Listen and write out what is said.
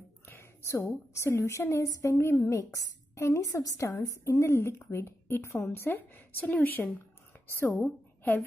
So solution is when we mix any substance in a liquid, it forms a solution. So have